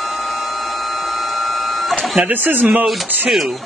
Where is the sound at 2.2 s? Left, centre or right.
Right.